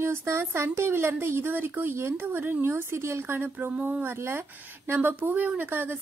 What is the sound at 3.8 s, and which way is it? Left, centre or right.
Speech, right.